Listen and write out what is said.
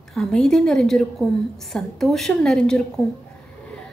அமைதி நிறைஞ்சிருக்கும், சந்தோஷம் நிறைஞ்சிருக்கும்.